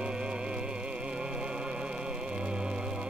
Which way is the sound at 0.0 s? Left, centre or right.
Right.